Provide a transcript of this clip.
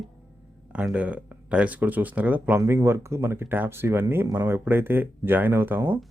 And tiles కూడా చూస్తున్నారు కదా, ప్లంబింగ్ వర్క్ మనకి ట్యాప్స్ ఇవన్నీ మనం ఎప్పుడైతే జాయిన్ అవుతామో.